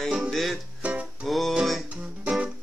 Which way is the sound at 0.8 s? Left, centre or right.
Centre.